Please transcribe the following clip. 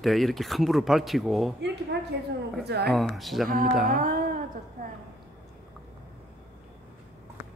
때 이렇게 큰 불을 밝히고 이렇게 밝게 해주는 그죠? 시작합니다. 아, 좋다.